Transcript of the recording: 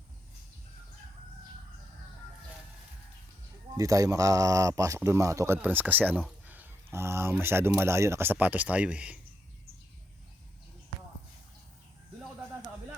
Hindi tayo makapasok doon mga Tokad Friends kasi ano, masyadong malayo, nakasapatos tayo eh. Doon ako dadaan sa kabila.